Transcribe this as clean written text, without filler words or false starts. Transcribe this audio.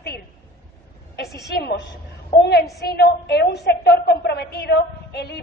Exiximos un ensino e un sector comprometido e libre.